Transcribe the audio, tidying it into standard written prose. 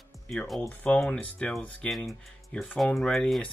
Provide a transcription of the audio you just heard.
Your old phone is still getting your phone ready.